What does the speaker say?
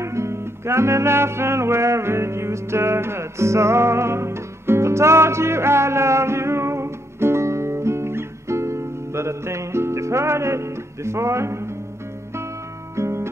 Got me laughing where it used to hurt so. I told you I love you, but I think you've heard it before.